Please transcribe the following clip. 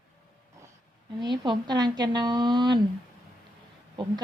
อันนี้ผมกำลังจะนอน ผม